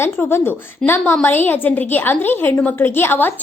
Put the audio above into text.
ಜನರು ಬಂದು ನಮ್ಮ ಮನೆಯ ಜನರಿಗೆ ಅಂದ್ರೆ ಹೆಣ್ಣು ಮಕ್ಕಳಿಗೆ ಅವಾಚ್ಯ.